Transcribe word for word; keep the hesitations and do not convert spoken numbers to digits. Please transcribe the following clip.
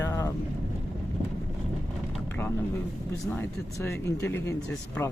Капранови, ви знаєте, це інтелігенція справжня.